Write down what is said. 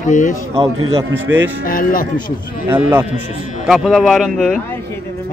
5 665 50 63. 50 63. Qapıda varındır.